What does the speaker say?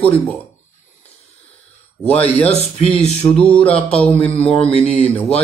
কৰিব। ৱায়াছফি সুদুৰা কওমিন মুমিনিন।